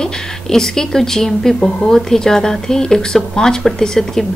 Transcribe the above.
इसकी तो जीएमपी बहुत ही ज़्यादा थी, 105% की।